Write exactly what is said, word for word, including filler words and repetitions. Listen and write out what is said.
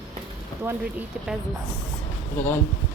two hundred eighty pesos. Ito tanan.